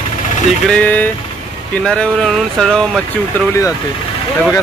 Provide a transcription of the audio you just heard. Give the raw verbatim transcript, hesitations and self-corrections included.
इकडे किनाऱ्यावर आणून सर्व मच्छी उतरवली जाते. हे बघा.